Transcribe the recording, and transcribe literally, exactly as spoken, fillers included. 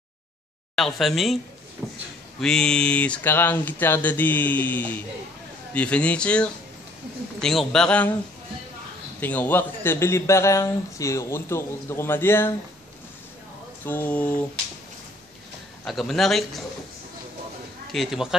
Famille. Oui, sekarang kita ada di di furniture. Tengok barang. Tengok wak kita beli barang si untuk rumah dia. Tu agak menarik. Okey, terima kasih.